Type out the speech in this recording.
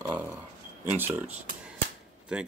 inserts. Thank